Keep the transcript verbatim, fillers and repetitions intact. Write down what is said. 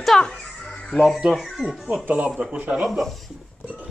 Ta! Labda. Hú, ott a labda, kosárlabda.